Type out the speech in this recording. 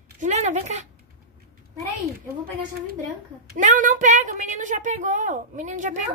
Juliana, vem cá. Peraí, eu vou pegar a chave branca. Não, não pega, o menino já pegou. O menino já pegou.